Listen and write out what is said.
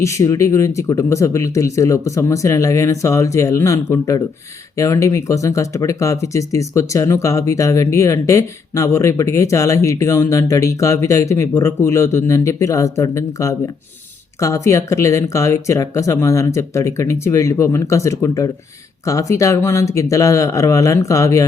ఈ షూరిటీ గురించి కుటుంబ సభ్యులకు తెలిసేలోపు సమస్యను ఎలాగైనా సాల్వ్ చేయాలని అనుకుంటాడు. ఏమండి, మీకోసం కష్టపడి కాఫీ చేసి తీసుకొచ్చాను, కాఫీ తాగండి అంటే నా బుర్ర ఇప్పటికే చాలా హీట్గా ఉందంటాడు. ఈ కాఫీ తాగితే మీ బుర్ర కూల్ అవుతుంది అని చెప్పి రాస్తూ ఉంటుంది కావ్య. కాఫీ అక్కర్లేదని కావ్యకి చిరాగ్గా సమాధానం చెప్తాడు. ఇక్కడి నుంచి వెళ్ళిపోమని కసురుకుంటాడు. కాఫీ తాగమన్నందుకు ఇంతలా అరవాలని కావ్య.